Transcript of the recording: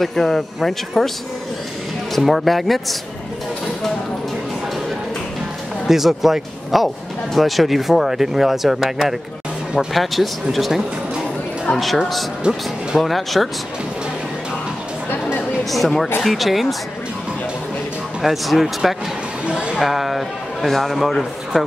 Like a wrench, of course. Some more magnets. These look like, oh, I showed you before, I didn't realize they were magnetic. More patches, interesting. And shirts. Oops, blown out shirts. Some more keychains, as you expect. An automotive.